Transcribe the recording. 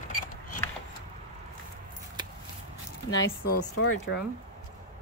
Nice little storage room.